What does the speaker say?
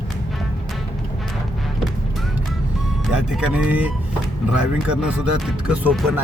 या ठिकाणी ड्रायव्हिंग करणं सुद्धा तितकं सोपं नाही.